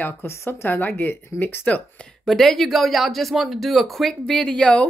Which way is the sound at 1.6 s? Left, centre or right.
Left.